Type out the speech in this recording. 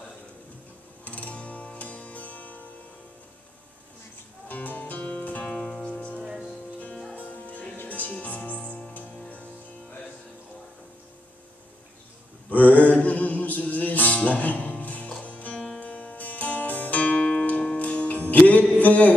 Thank you, Jesus. The burdens of this life can get very